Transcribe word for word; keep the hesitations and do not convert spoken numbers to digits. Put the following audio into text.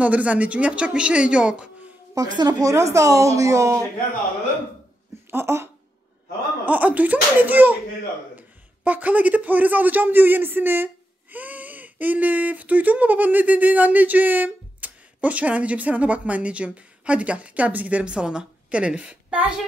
Alırız anneciğim. Yapacak bir şey yok. Baksana Poyraz da ağlıyor. Şeker de alalım. Aa. Tamam mı? Aa, duydun mu ne diyor? Şekeri de alalım. Bakkala gidip Poyraz'ı alacağım diyor yenisini. Hii, Elif duydun mu babanın ne dediğini anneciğim? Boş ver anneciğim, sen ona bakma anneciğim. Hadi gel gel biz gidelim salona. Gel Elif. Ben şimdi.